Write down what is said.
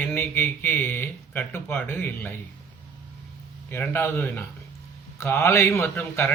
எண்ணிக்கைக்கு கட்டுப்பாடு இல்லை. இரண்டாவது வினா, காளை மற்றும்.